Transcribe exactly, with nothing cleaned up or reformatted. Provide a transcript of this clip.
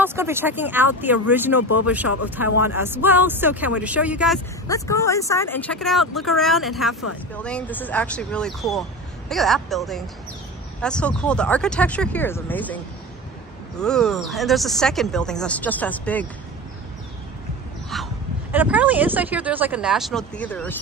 Also gonna be checking out the original boba shop of Taiwan as well, so can't wait to show you guys. Let's go inside and check it out, look around, and have fun. Building, this is actually really cool. Look at that building. That's so cool. The architecture here is amazing. Ooh, and there's a second building that's just as big. Wow. And apparently inside here there's like a national theater or